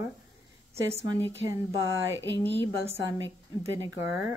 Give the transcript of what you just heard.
This one you can buy any balsamic vinegar.